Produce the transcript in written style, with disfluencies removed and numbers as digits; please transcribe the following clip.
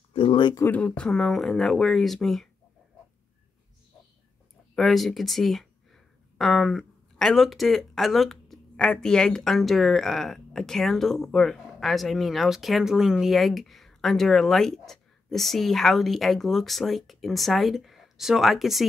The liquid would come out, and that worries me. But as you can see, I looked at the egg under a candle, or as I mean, I was candling the egg under a light to see how the egg looks like inside, so I could see.